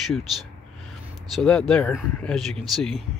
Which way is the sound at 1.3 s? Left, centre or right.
Centre.